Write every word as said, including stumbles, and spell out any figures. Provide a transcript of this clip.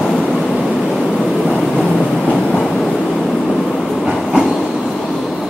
(no speech)